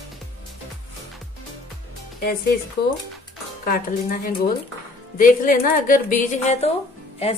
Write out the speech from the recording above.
ऐसे इसको काट लेना है गोल। देख लेना अगर बीज है तो।